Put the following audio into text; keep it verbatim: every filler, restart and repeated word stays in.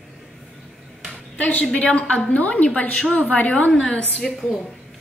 Также берем одну небольшую вареную свеклу.